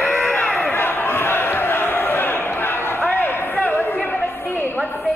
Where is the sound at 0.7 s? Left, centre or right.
Left.